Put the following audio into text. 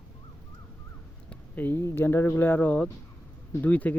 এই গ্যান্ডারিগুলো আরও 2 থেকে